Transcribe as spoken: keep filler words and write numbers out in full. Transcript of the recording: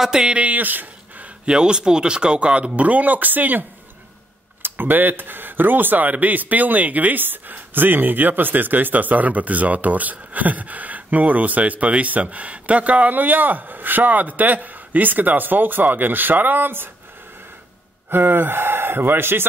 Satīrījuši, ja uzpūtuši kaut kādu brunoksiņu, bet rūsā ir bijis pilnīgi viss. Zīmīgi, ja pasties, ka izstāsta aromatizators. Norūsējis pavisam. Tā kā, nu jā, šādi te izskatās Volkswagen Šarāns. Vai šis